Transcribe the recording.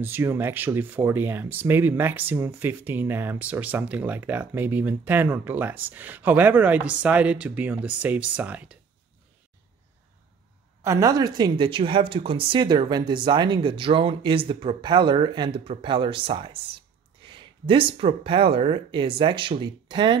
Consume actually 40 amps, maybe maximum 15 amps or something like that, maybe even 10 or less. However, I decided to be on the safe side. Another thing that you have to consider when designing a drone is the propeller and the propeller size. This propeller is actually 10